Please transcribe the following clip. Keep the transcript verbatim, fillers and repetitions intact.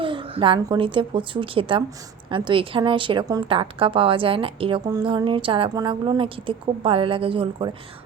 ডানকুনিতে প্রচুর খেতাম, তো এখানে সেরকম টাটকা পাওয়া যায় না। এরকম ধরনের চারাপোনাগুলো না খেতে খুব ভালো লাগে ঝোল করে।